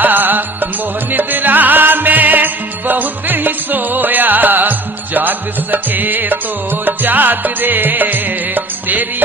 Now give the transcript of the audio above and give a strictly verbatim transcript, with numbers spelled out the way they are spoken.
मोह निद्रा में बहुत ही सोया, जाग सके तो जाग रे तेरी।